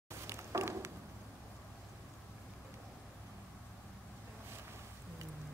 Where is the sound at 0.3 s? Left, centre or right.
Right.